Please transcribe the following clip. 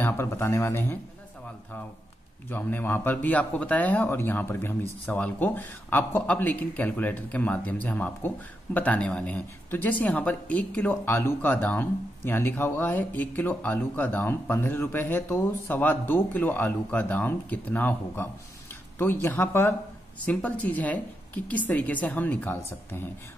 यहाँ पर बताने वाले हैं। पहला सवाल था जो हमने वहां पर भी आपको बताया है और यहाँ पर भी हम इस सवाल को आपको अब लेकिन कैलकुलेटर के माध्यम से हम आपको बताने वाले हैं। तो जैसे यहाँ पर 1 किलो आलू का दाम यहाँ लिखा हुआ है, 1 किलो आलू का दाम 15 रुपए है, तो 2.25 किलो आलू का दाम कितना होगा। तो यहाँ पर सिंपल चीज है कि किस तरीके से हम निकाल सकते हैं।